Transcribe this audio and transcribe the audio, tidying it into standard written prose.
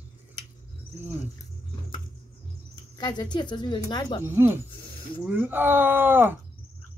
Guys, the taste is really nice, but Ah.